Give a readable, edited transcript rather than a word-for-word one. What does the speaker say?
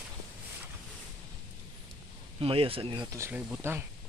Maya sa nila to sila ibutang.